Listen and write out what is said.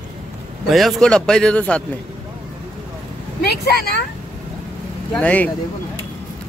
भैया, उसको डब्बा ही दे दो साथ में। मिक्स है ना? नहीं। देखो ना।